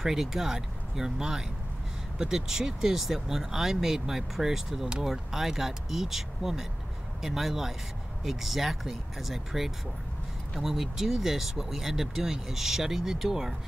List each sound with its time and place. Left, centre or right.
0.0 s speech: centre